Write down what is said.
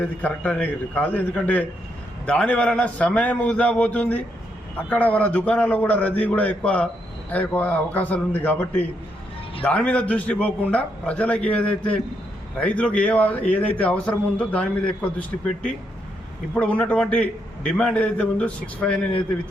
ఇది కరెక్ట్ అనేది కాదు. ఎందుకంటే దాని వలన సమయం వృధా పోతుంది. అక్కడ వాళ్ళ దుకాణాల్లో కూడా రద్దీ కూడా ఎక్కువ అయ్యే అవకాశాలు ఉంది. కాబట్టి దాని మీద దృష్టి పోకుండా ప్రజలకి ఏదైతే, రైతులకు ఏదైతే అవసరం ఉందో దాని మీద ఎక్కువ దృష్టి పెట్టి ఇప్పుడు ఉన్నటువంటి డిమాండ్ ఏదైతే ఉందో 659 ఏదైతే.